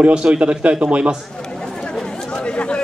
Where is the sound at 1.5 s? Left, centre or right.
Centre.